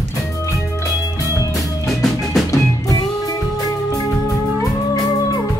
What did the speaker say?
(no speech)